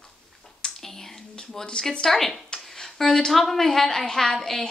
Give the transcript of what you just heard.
And we'll just get started. For the top of my head, I have a